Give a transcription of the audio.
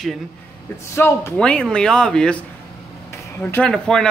It's so blatantly obvious. I'm trying to point